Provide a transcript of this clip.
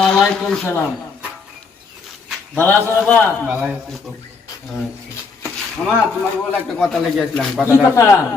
ওয়ালাইকুম সালাম। ভালো আছো বাবা? ভালো আছি তো। আমার তোমার বলে একটা কথা লেগে আসলাম। কি কথা?